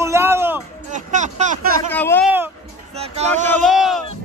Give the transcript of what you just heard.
Un lado. ¡Se acabó! ¡Se acabó!